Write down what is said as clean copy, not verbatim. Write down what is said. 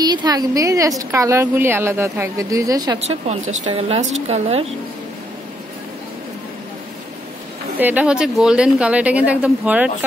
থাকবে, জাস্ট কালারগুলি আলাদা থাকবে। 2750 টাকা। লাস্ট কালার, তো এটা হচ্ছে গোল্ডেন কালার, এটা কিন্তু একদম ভরাট।